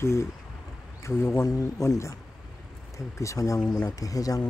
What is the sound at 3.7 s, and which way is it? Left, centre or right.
Speech, left.